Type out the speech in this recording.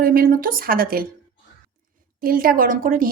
ml মতো সাদা তেল। তেলটা গরম করে নিয়ে।